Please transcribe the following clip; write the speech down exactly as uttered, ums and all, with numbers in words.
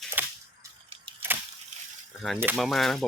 อาหารเยอะมากๆนะครับผม.